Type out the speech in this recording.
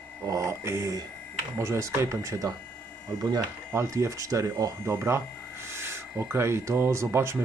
O, i może escape'em się da. Albo nie. Alt i F4. O, dobra. Okej, to zobaczmy.